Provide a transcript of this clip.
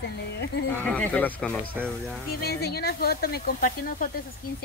Ah, tú las conoces ya. Sí, me enseñó una foto, me compartió una foto de sus 15.